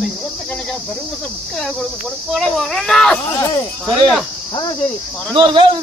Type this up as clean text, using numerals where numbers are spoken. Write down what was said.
சரி. இன்னொரு வேலை.